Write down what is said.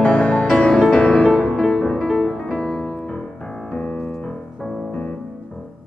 (no speech)